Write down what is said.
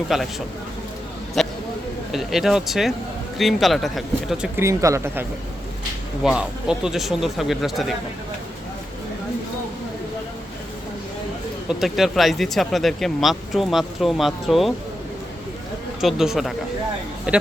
Collection. এটা হচ্ছে cream কালারটা থাকবে, এটা হচ্ছে ক্রিম কালারটা থাকবে। ওয়াও, কত যে সুন্দর থাকবে ড্রেসটা দেখুন। প্রত্যেকটার প্রাইস দিচ্ছে আপনাদেরকে মাত্র মাত্র মাত্র 1400 টাকা। এটা।